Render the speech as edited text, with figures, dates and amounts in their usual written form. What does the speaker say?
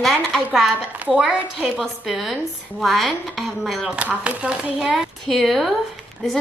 Then I grab 4 tablespoons. 1, I have my little coffee filter here. 2, this